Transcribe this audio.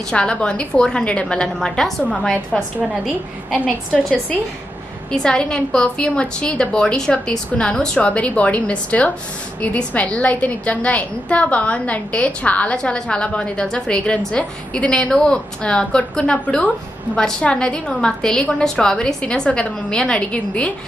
చాలా బాగుంది, 400 ml అనమాట. So Mamaearth first one అది. అండ్ నెక్స్ట్ వచ్చేసి ఈసారి నేను పర్ఫ్యూమ్ వచ్చి the body shop తీసుకున్నాను, strawberry body Mist. ఇది స్మెల్ అయితే నిజంగా ఎంత బాగుందంటే చాలా చాలా చాలా బాగుంది తెలుసా ఫ్రేగ్రెన్స్. ఇది నేను కొట్టుకున్నప్పుడు వర్ష అన్నది, నువ్వు మాకు తెలియకుండా స్ట్రాబెర్రీస్ తినేసావు కదా మమ్మీ అని అడిగింది.